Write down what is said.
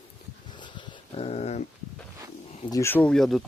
Дійшов я до